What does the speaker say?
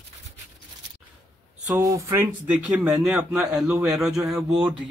so friends देखिए, मैंने अपना एलोवेरा जो है वो